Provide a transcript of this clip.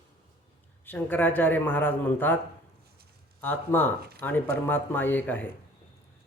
शंकराचार्य महाराज म्हणतात, आत्मा आणि परमात्मा एक आहे.